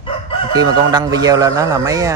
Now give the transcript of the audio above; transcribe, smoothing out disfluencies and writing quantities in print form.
Khi mà con đăng video lên đó là mấy.